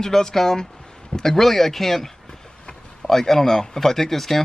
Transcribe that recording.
Does come. Like, really, I can't, like, I don't know. If I take this